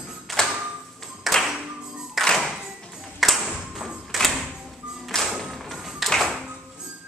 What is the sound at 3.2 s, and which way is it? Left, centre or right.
Clapping, centre.